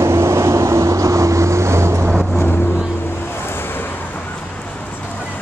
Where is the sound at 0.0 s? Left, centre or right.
Right.